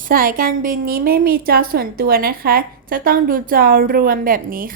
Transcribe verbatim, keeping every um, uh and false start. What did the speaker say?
สายการบินนี้ไม่มีจอส่วนตัวนะคะ จะต้องดูจอรวมแบบนี้